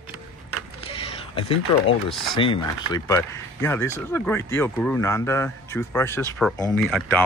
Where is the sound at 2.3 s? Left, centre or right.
Centre.